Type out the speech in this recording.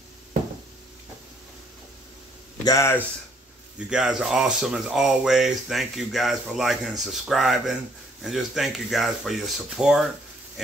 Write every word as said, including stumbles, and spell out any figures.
Guys, you guys are awesome as always. Thank you guys for liking and subscribing. And just thank you guys for your support.